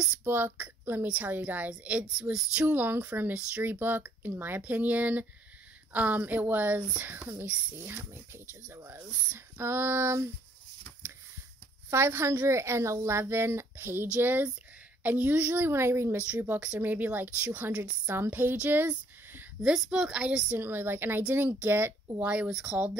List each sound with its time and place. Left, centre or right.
0.2 s a woman's voice: right
9.6 s speech: right
11.9 s a woman's voice: right
19.6 s a woman's voice: centre
20.5 s a woman's voice: right
22.5 s a woman's voice: centre